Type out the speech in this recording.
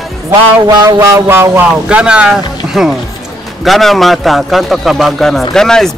Wow. Ghana, Ghana matter. I can't talk about Ghana. Ghana is